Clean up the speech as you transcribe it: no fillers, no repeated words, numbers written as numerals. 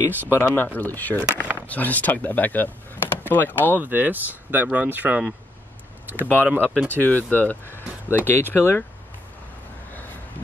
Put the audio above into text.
But I'm not really sure. So I just tucked that back up. But like all of this that runs from the bottom up into the gauge pillar,